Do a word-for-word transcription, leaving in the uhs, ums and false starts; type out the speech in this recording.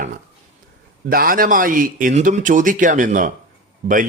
ദാനമായി എന്തും ചോദിക്കാമെന്ന് ബലി.